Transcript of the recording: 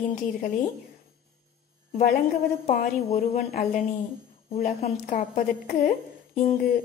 கின்றீர்களே, வழங்குவது பாரி ஒருவன் அல்லனே. உலகம் காப்பதற்கு இங்கு.